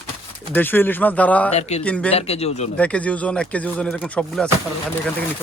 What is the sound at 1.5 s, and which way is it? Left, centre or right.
Speech, centre.